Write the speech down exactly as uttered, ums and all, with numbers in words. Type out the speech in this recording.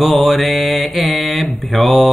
अघोरेभ्यो।